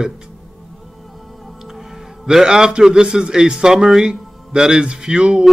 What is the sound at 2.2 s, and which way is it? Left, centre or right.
A man's voice, centre.